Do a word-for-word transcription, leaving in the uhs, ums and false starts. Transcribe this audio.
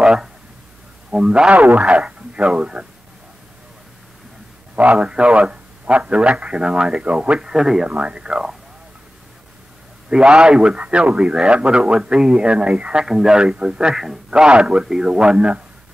Us whom thou hast chosen. Father, show us what direction am I to go? Which city am I to go? The I would still be there, but it would be in a secondary position. God would be the one.